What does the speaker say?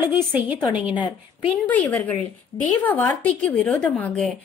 ஆளுகை செய்ய தொடங்கினர். பின்பு இவர்கள் தேவ வார்த்தைக்கு விரோதமாக